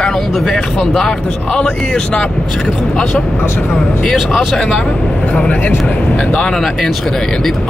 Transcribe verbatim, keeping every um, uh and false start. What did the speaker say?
Zijn onderweg vandaag dus allereerst naar, zeg ik het goed, Assen? Assen gaan we. Eerst Assen en daarna? Dan gaan we naar Enschede. En daarna naar Enschede. En dit